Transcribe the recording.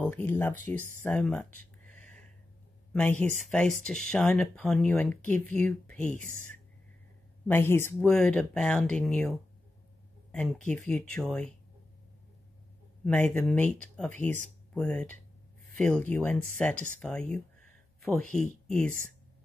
He loves you so much. May his face to shine upon you and give you peace. May his word abound in you and give you joy. May the meat of his word fill you and satisfy you, for he is